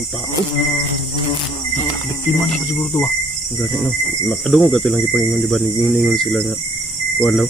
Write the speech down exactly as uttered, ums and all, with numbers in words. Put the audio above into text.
Tao. Biktima na ba siguro to ba? Gani no. Nakadungog ato lang gipangingon, di ba, ningon sila nga kuan daw.